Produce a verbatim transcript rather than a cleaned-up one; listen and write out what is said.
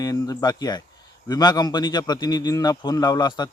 बाकी आहे. विमा कंपनीच्या प्रतिनिधींना फोन लावला असता.